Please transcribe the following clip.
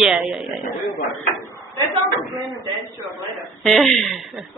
Yeah. That's Uncle Glenn and Dad's job later. Yeah.